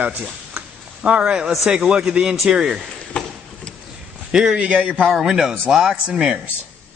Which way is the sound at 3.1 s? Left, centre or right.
Centre.